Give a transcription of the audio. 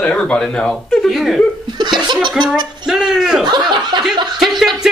Let everybody know. Yeah. Guess what, girl? No. Get that.